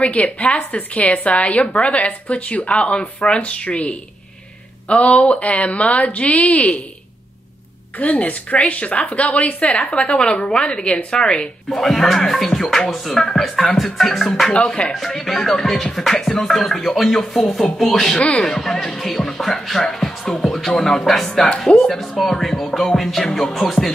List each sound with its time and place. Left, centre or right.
0.0 s a woman's voice: left
8.0 s a woman's voice: left
11.7 s speech: centre
12.9 s music: centre
13.2 s speech: centre
13.8 s music: centre
14.6 s speech: centre
15.0 s music: centre
18.4 s speech: centre
21.5 s a woman's voice: centre
21.7 s music: centre